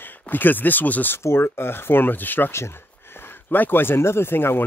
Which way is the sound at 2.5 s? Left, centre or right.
Left.